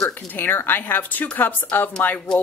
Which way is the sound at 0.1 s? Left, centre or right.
Left.